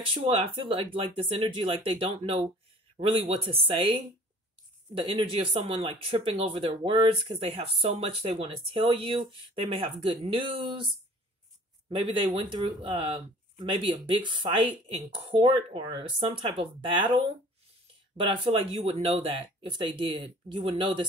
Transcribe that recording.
I feel like this energy, like they don't know really what to say. The energy of someone like tripping over their words because they have so much they want to tell you. They may have good news. Maybe they went through maybe a big fight in court or some type of battle. But I feel like you would know that if they did. You would know this.